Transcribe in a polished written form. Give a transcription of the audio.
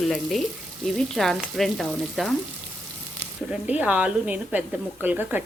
అండి, ఇవి ట్రాన్స్పరెంట్ అవనిద్దాం. చూడండి, ఆలు నేను పెద్ద ముక్కలుగా కట్